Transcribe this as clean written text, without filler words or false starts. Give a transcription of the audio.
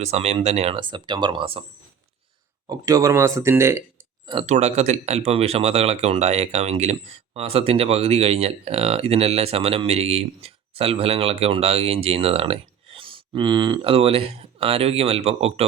സമയം തന്നെയാണ് സെപ്റ്റംബർ മാസം. ഒക്ടോബർ മാസത്തിന്റെ തുടക്കത്തിൽ അല്പം വിഷമതകളൊക്കെ ഉണ്ടായേക്കാമെങ്കിലും മാസത്തിന്റെ പകുതി കഴിഞ്ഞാൽ ഇതിനെല്ലാം ശമനം വരികയും സൽഫലങ്ങളൊക്കെ ഉണ്ടാകുകയും ചെയ്യുന്നതാണ്. അതുപോലെ ആരോഗ്യം അല്പം ഒക്ടോബർ.